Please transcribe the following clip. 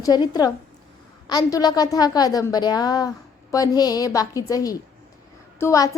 चरित्र आणि तुला कथा कादंबऱ्या. पण हे बाकीचंही तू वाचत.